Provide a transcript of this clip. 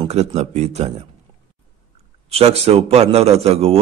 Konkretna pitanja. Čak se u par navrata govorilo.